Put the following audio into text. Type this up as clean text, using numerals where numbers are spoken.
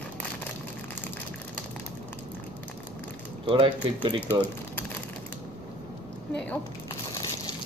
It's actually pretty good. No.